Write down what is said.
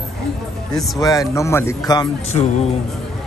This is where I normally come to.